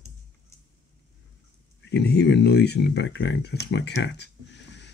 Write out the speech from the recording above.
You can hear a noise in the background. That's my cat.